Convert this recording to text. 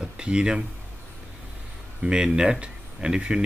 Ethereum mainnet. And if you